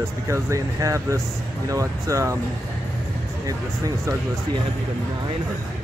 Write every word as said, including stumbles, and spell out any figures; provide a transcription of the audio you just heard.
Because they have this, you know what, um, this thing that starts with a C and ends with a nine.